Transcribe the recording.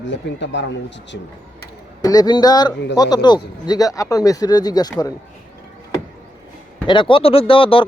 লেপিংটা বাড়ানো উচিত ছিল। লেফিন্ডার কতটুক আপনার মিস্ত্রিরে জিজ্ঞেস করেন, এটা কতটুক দেওয়া দরকার।